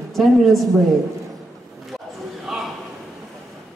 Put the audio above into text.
10 minutes break.